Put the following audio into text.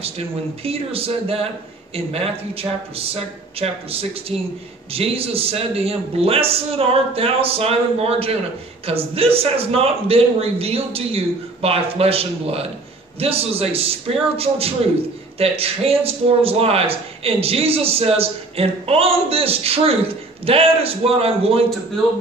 And when Peter said that in Matthew chapter 16, Jesus said to him, "Blessed art thou, Simon Barjona, because this has not been revealed to you by flesh and blood." This is a spiritual truth that transforms lives. And Jesus says, and on this truth, that is what I'm going to build.